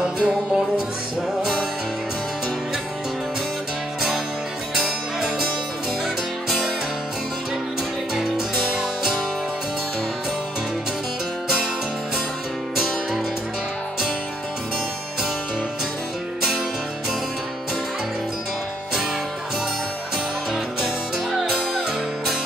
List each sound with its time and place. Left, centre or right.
0.0 s music: centre
4.7 s music: centre
8.1 s music: centre
20.5 s music: centre